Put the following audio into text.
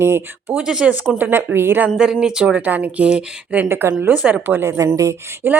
పూజ చేసుకుంటున్న వీరందరినీ చూడటానికి రెండు కన్నులు సరిపోలేదండి. ఇలా.